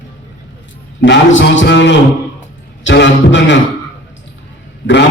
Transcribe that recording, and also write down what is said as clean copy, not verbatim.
4 సంవత్సరాలలో చాలా అద్భుతంగా గ్రామ.